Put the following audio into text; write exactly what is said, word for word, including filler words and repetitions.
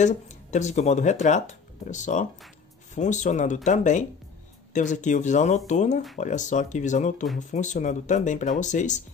Temos aqui o modo retrato, olha só, funcionando também. Temos aqui o visão noturna, olha só que visão noturna funcionando também para vocês.